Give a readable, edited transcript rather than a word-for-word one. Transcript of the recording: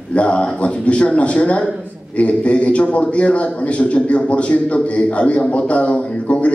La Constitución Nacional echó por tierra con ese 82% que habían votado en el Congreso.